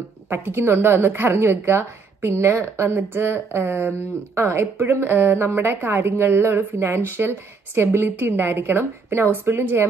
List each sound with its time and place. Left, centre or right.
0.3 s speech: right